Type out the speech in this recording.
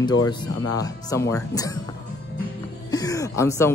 Indoors, I'm somewhere. I'm somewhere.